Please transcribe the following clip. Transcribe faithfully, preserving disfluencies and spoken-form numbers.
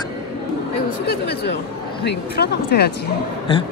아, 이거 소개 좀 해줘요. 아, 이거 프라다부터 해야지. 에?